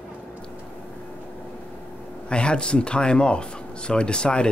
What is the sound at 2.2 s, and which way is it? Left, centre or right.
Speech, centre.